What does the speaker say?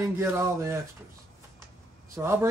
Get all the extras. So I'll bring